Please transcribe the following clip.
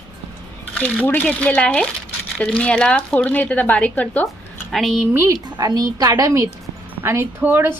हे गूळ घेतलेलं आहे, तर मी याला फोडून घेते, आता बारीक करतो. आणि मीठ आणि काळं मीठ आणि थोडंसं.